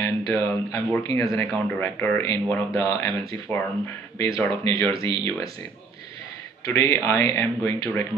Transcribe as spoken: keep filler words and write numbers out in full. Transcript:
And uh, I'm working as an account director in one of the M N C firm based out of New Jersey, U S A. Today, I am going to recommend.